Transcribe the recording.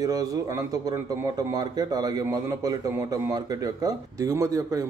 ఈరోజు Anantapuram tomato market అలాగే Madanapalle tomato market యొక్క దిగుమతి యొక్క.